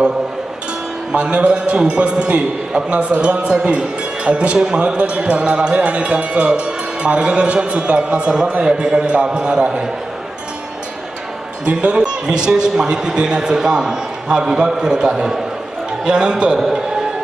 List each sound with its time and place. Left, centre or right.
1.1 s a man's voice: right
11.7 s a man's voice: right
16.5 s a man's voice: centre